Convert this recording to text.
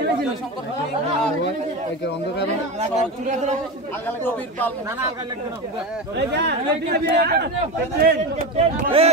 Shankar Bhowmik, Prabir Pal.